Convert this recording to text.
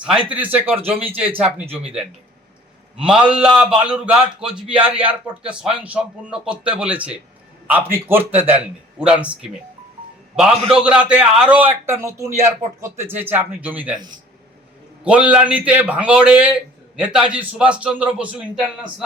37 acre জমি চেয়েছে, আপনি জমি দেননি। মালদা, বালুরঘাট, কোচবিহার এয়ারপোর্টকে স্বয়ং সম্পূর্ণ করতে বলেছে, আপনি করতে দেননি উড়ান স্কিমে। বাগডোগরাতে আরো একটা নতুন এয়ারপোর্ট করতে চেয়েছে, আপনি জমি দেননি। কল্যাণীতে ভাঙড়ে নেতাজি সুভাষচন্দ্র বসু ইন্টারন্যাশনাল।